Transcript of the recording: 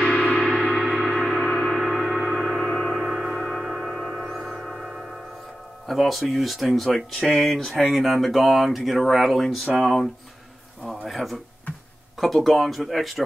I've also used things like chains hanging on the gong to get a rattling sound. I have a couple gongs with extra